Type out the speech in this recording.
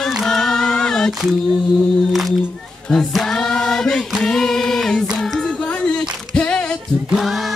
Hacu hazabe heza, tuzirwanye he turwanye.